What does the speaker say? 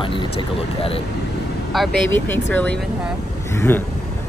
I need to take a look at it. Our baby thinks we're leaving her.